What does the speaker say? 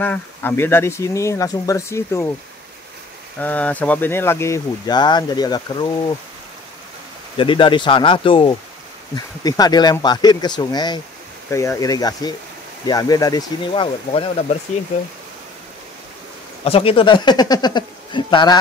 Ambil dari sini langsung bersih tuh. Sebab ini lagi hujan jadi agak keruh. Jadi dari sana tuh tinggal dilemparin ke sungai, ke irigasi, diambil dari sini. Wah, pokoknya udah bersih tuh. Masuk itu Tara.